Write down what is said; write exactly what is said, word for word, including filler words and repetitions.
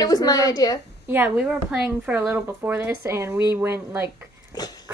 It was my idea. Yeah, we were playing for a little before this, and we went like.